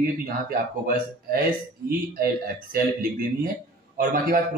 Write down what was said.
तो यहाँ पे आपको बस SELF self लिख देनी है और बाकी बात।